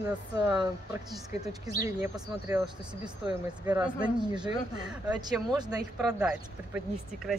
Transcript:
С практической точки зрения я посмотрела, что себестоимость гораздо ниже, чем можно их продать, преподнести красиво.